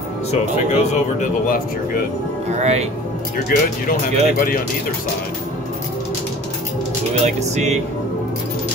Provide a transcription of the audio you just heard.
So if it goes over to the left, you're good. All right. You're good. You don't have anybody on either side. What we like to see.